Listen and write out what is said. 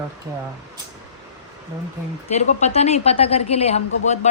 क्या? Don't think. तेरे को पता नहीं, पता करके ले. हमको बहुत.